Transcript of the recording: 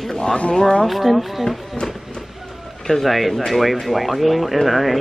Vlog more often because I enjoy vlogging and I